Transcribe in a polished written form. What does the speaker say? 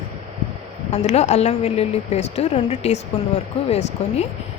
అందులో అల్లం వెల్లుల్లి పేస్టు 2 టీ స్పూన్ల వరకు వేసుకొని.